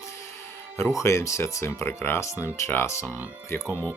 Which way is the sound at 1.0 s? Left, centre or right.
Left.